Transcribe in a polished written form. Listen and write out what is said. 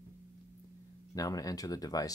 Now I'm going to enter the device